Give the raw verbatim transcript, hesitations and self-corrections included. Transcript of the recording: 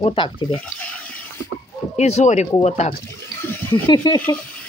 Вот так тебе. И Жорику вот так.